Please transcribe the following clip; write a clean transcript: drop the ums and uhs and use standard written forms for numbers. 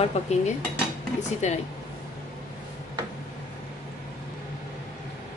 और पकेंगे इसी तरह ही।